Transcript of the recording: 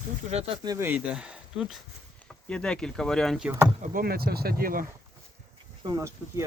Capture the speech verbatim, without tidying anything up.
Тут вже так не вийде. Тут є декілька варіантів. Або ми це все діло. Що у нас тут є?